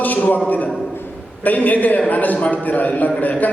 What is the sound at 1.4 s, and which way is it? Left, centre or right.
A man's voice, left.